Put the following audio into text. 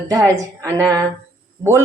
બધા જ આના બોલ.